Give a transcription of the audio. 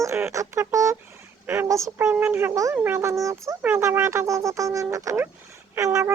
এক কাপের বেশি পরিমাণ হবে ময়দা নিয়েছি, ময়দা বা আটা দিয়ে যেটাই নেন না কেন। আর লবণ।